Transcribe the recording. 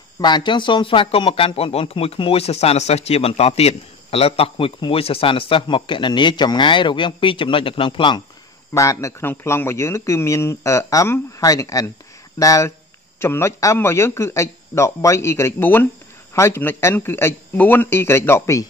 បាទអញ្ចឹងសូមស្វាគមន៍មកកាន់បងប្អូនក្មួយៗសិស្សានុសិស្សជាបន្តទៀត។ ឥឡូវតោះក្មួយៗសិស្សានុសិស្សមកគណនាចម្ងាយរវាងពីរចំណុចនៅក្នុងប្លង់។ បាទនៅក្នុងប្លង់របស់យើងនេះគឺមាន M ហើយនិង N ដែលចំណុច M របស់យើងគឺ x ដក3 y 4 ហើយចំណុច N គឺ x 4 y ដក2។